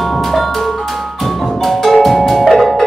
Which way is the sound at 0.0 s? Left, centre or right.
Centre.